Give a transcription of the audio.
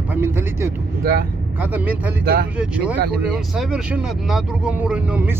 По менталитету. Да. Когда менталитет уже человек, уже он совершенно на другом уровне, он.